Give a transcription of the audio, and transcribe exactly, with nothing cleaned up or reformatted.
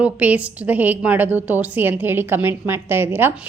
Paste ಹೇಗೆ ಮಾಡೋದು ತೋರಿಸಿ ಅಂತ ಹೇಳಿ ಕಮೆಂಟ್ ಮಾಡ್ತಾ ಇದ್ದೀರಾ.